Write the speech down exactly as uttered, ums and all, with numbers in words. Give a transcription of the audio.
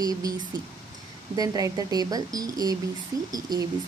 B C. Then write the table E A B C, E A B C.